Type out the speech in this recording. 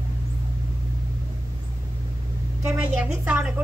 Cây mai vàng phía sau này.